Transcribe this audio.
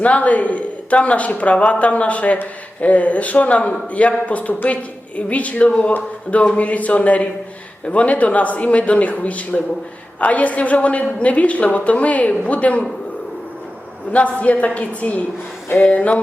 Знали там наші права, там наше, що нам, як поступити вічливо до міліціонерів. Вони до нас, і ми до них вічливо. А якщо вже вони не вічливо, то ми будемо, у нас є такі ці номери.